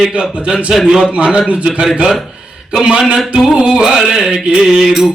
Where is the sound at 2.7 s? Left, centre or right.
Centre.